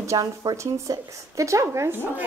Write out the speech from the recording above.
John 14:6. Good job, guys.